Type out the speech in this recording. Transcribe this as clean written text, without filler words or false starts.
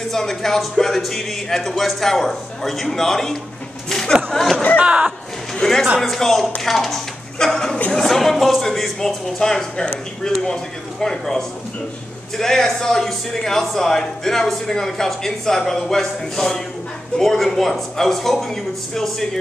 Sits on the couch by the TV at the West Tower. Are you naughty? The next one is called Couch. Someone posted these multiple times apparently. He really wants to get the point across. Today I saw you sitting outside, then I was sitting on the couch inside by the West and saw you more than once. I was hoping you would still sit in your